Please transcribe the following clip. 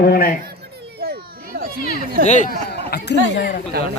ஏய்.